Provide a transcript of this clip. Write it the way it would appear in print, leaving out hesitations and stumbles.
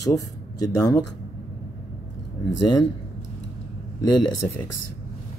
شوف قدامك، زين، لل SFX.